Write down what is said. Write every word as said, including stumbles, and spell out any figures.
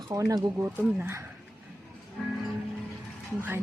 Ako, nagugutom na. Kumakain.